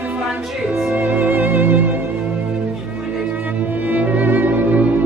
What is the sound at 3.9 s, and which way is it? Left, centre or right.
Music, right.